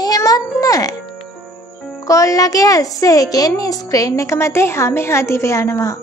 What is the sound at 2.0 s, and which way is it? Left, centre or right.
A woman's voice, left.